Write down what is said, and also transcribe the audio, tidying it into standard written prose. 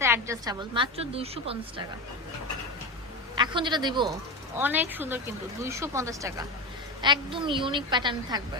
Adjustable, মাত্র 250 টাকা। এখন যেটা দিব অনেক সুন্দর কিন্তু, 250 টাকা, একদম ইউনিক প্যাটার্ন থাকবে।